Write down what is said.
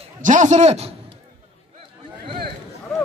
Jasur.